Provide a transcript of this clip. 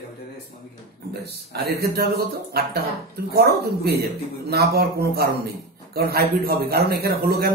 ব্যাস। আর এর ক্ষেত্রে হবে কত? 8টা হবে। তুমি করো, তুমি পেয়ে যাবে, না পাওয়ার কোনো কারণ নেই, কারণ হাইব্রিড হবে। কারণ এখানে হলো কেন?